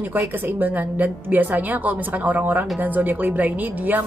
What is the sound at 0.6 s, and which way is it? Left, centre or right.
A woman's voice, right.